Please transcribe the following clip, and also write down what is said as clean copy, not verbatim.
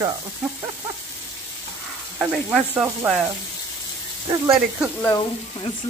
Up. I make myself laugh. Just let it cook low and slow.